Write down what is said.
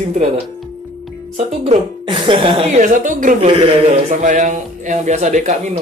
Ternyata. Satu grup. Iya, satu grup loh ternyata sama yang biasa Deka minum.